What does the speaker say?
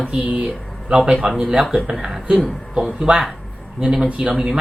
างทีเราไปถอนเงินแล้วเกิดปัญหาขึ้น ตรงที่ว่าเงินในบัญชีเรามีไม่